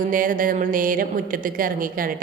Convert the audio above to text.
വൈകുന്നേരം നമ്മൾ നേരെ മുറ്റത്തേക്ക് ഇറങ്ങിക്കാണ്.